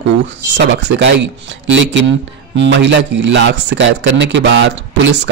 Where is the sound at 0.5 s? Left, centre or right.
Right.